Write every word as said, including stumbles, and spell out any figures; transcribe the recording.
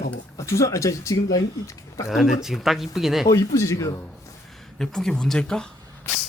봐봐. 아, 두손, 아, 저 지금 라인 딱 야, 근데 지금 딱 이쁘긴 해. 어, 이쁘지 지금. 어. 예쁜 게 문제일까?